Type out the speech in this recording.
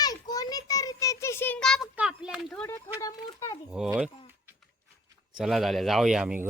कोणीतरी त्याचे शेंगा कापल्या आणि थोडं थोडं मोठा दिसतो. होय, चला झाल्या, जाऊया आम्ही.